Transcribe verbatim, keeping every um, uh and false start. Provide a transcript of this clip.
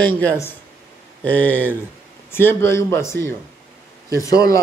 Tengas, eh, siempre hay un vacío que solamente.